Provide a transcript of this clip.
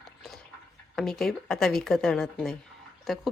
आम्ही काही आता विकत आणत नाही. तर खूप.